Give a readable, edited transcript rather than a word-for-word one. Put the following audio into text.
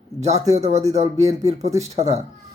জাতীয়তাবাদী দল বিএনপির প্রতিষ্ঠাতা।